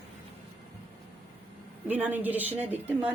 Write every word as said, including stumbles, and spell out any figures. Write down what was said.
Binanın girişine diktim.